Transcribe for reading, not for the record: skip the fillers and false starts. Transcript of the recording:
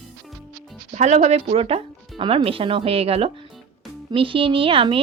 ভালোভাবে পুরোটা আমার মেশানো হয়ে গেল। মিশিয়ে নিয়ে আমি